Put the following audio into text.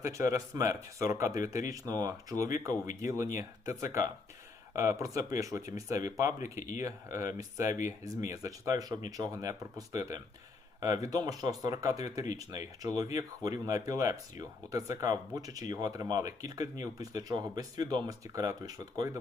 Через смерть 49-річного чоловіка у відділенні ТЦК. Про це пишуть місцеві пабліки і місцеві ЗМІ. Зачитаю, щоб нічого не пропустити. Відомо, що 49-річний чоловік хворів на епілепсію. У ТЦК в Бучачі його тримали кілька днів, після чого без свідомості каретою швидкої.